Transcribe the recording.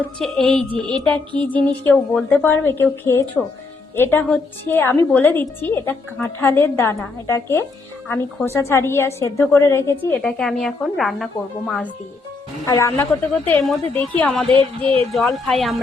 হচ্ছে এই যে, এটা কি জিনিস কেউ বলতে পারবে? কেউ খেয়েছো? এটা হচ্ছে, আমি বলে দিচ্ছি, এটা কাঁঠালের দানা। এটাকে আমি খোসা ছাড়িয়ে আর সেদ্ধ করে রেখেছি। এটাকে আমি এখন রান্না করব মাছ দিয়ে। আর রান্না করতে করতে এর মধ্যে দেখি আমাদের যে জল খাই আমরা।